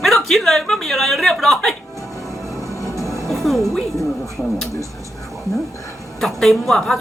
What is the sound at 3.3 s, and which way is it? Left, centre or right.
Music, centre.